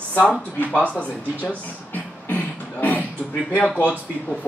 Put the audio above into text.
Some to be pastors and teachers, to prepare God's people for